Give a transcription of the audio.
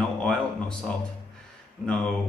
No oil, no salt, no.